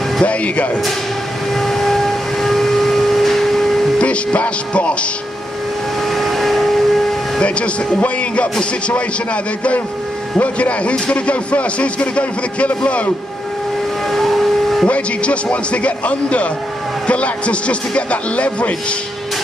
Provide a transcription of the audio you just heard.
There you go. Bish, bash, bosh. They're just weighing up the situation now. They're going, working out who's going to go first, who's going to go for the killer blow. Wedgie just wants to get under Galactus just to get that leverage.